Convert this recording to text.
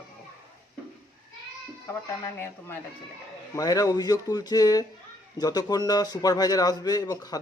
খাবারটা না নিয়ে তো মায়েরা চলে গেল। মায়েরা অভিযোগ তুলছে যতক্ষণ না সুপারভাইজার আসবে এবং খাদ্য।